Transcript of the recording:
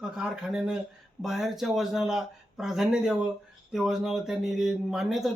का कारखान्यानं बाहेरच्या वजनाला प्राधान्य द्यावं, ते वजनाला त्यांनी मान्यता.